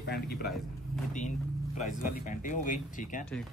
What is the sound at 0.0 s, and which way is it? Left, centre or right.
Speech, left.